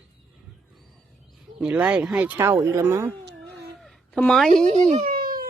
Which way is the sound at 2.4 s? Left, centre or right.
Right.